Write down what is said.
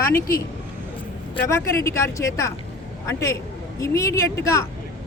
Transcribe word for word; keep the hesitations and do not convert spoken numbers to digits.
దానికి ప్రభాకర్ రెడ్డి గారి చేత అంటే ఇమీడియట్గా.